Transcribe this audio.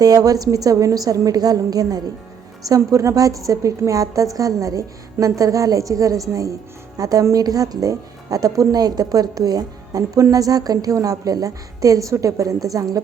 तर यावरच मी चवीनुसार मीठ घालून घेणार आहे. संपूर्ण भाजीचं पीठ मी आत्ताच घालणार आहे, नंतर घालायची गरज नाही. आता मीठ घातलं आहे, आता पुन्हा एकदा परतूया आणि पुन्हा झाकण ठेवून आपल्याला तेल सुटेपर्यंत चांगलं.